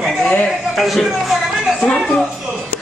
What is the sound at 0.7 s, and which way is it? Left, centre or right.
Speech, centre.